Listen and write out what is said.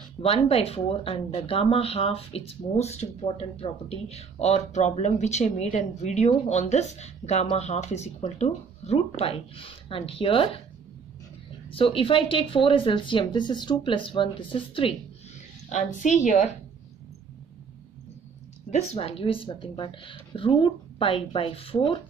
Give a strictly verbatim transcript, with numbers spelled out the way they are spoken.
one by four, and the gamma half, its most important property or problem which I made a video on this, gamma half is equal to root pi. And here, so if I take four as L C M, this is two plus one, this is three. And see here, this value is nothing but root pi by four.